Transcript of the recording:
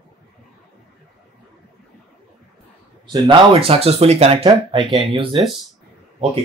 So now it's successfully connected. I can use this. Okay.